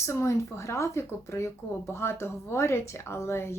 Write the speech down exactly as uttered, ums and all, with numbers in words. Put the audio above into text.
Саму інфографіку, про яку багато говорять, але